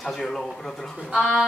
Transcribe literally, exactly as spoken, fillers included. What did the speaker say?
자주 연락 오고 그러더라고요. 아.